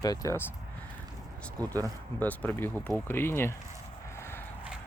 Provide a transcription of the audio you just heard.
5S. Скутер без пробігу по Україні.